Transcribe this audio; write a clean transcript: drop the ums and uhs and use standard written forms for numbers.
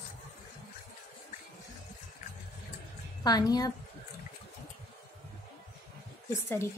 पानी आप इस तरीके।